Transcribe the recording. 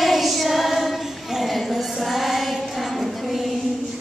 And it looks like I'm a queen.